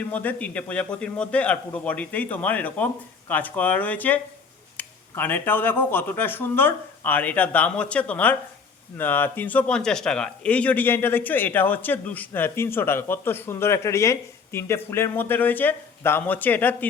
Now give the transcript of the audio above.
মধ্যে তিনটে প্রজাপতির মধ্যে, আর পুরো বডিতেই তোমার এরকম কাজ করা রয়েছে। কানেরটাও দেখো কতটা সুন্দর। আর এটার দাম হচ্ছে তোমার 350 টাকা। এই যে ডিজাইনটা দেখছো, এটা হচ্ছে 300 টাকা। কত সুন্দর একটা ডিজাইন, তিনটে ফুলের মধ্যে রয়েছে, দাম হচ্ছে এটা।